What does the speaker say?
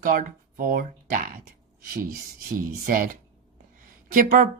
Card for Dad, he said. Kipper.